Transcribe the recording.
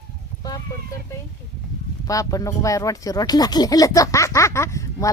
पापड करता येईल की. पापड नको बाय, रोटची रोट लागलेलं तर. मला.